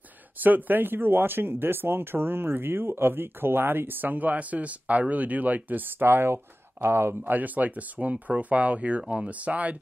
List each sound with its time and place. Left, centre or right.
0.4 s speech: right
7.2 s speech: right